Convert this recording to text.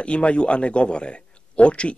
Imaju, a ne govore, oči.